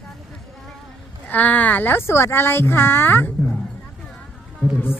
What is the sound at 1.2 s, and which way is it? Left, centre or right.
Speech, left.